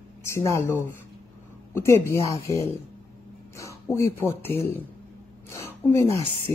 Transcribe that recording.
Tina Love, ou te byen avè l. Ou ripòte l. Ou menase.